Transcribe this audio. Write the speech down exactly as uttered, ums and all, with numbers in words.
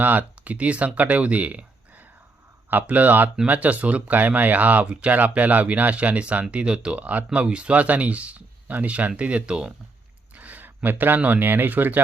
किती संकट येऊ दे, आपलं आत्म्याचं स्वरूप कायम आहे. हा विचार आपल्याला विनाशी आणि शांती देतो, आत्मविश्वास आणि आणि शांती देतो. मित्रांनो, ज्ञानेश्वरीच्या.